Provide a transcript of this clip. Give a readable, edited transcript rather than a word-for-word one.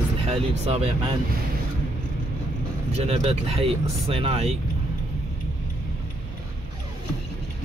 الحليب سابقا بجنبات الحي الصناعي.